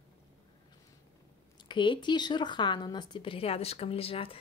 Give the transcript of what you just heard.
Кэти и Шерхан у нас теперь рядышком лежат.